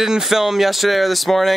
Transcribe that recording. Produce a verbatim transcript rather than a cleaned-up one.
Didn't film yesterday or this morning.